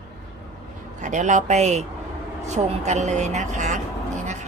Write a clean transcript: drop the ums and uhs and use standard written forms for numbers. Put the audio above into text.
ค่ะเดี๋ยวเราไป ชงกันเลยนะคะ นี่นะคะ